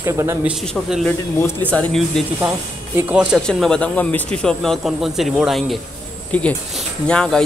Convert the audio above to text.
करना। Mystery shop से related mostly सारी न्यूज़ दे चुका हूँ। एक और सेक्शन में बताऊंगा मिस्ट्री शॉप में और कौन कौन से रिवॉर्ड आएंगे, ठीक है। यहाँ गाइस।